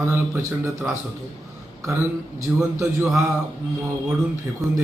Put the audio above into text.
वाहनाला प्रचंड त्रास होतो, कारण जिवंत जीव हा वडून फेकून.